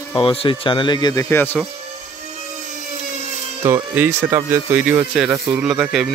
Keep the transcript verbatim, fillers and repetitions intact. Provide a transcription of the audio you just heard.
অবশ্যই চ্যানেলে গিয়ে দেখে আসো। তো এই সেট যে তৈরি হচ্ছে এটা তরুলতা ক্যাবিনেট।